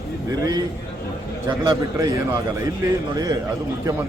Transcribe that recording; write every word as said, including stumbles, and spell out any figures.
ಬರೀ ಜಗಳ ಬಿಟ್ಟರೆ ಏನೂ ಆಗಲ್ಲ ಇಲ್ಲಿ. ನೋಡಿ, ಅದು ಮುಖ್ಯಮಂತ್ರಿ.